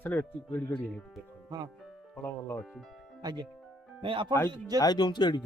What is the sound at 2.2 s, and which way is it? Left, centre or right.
Speech, left.